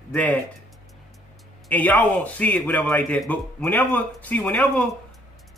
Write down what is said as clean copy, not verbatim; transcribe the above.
That, and y'all won't see it, whatever like that, but whenever.